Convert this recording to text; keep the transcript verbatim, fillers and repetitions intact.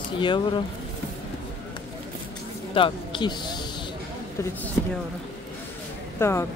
Евро. Так, Kiss тридцать евро. Так.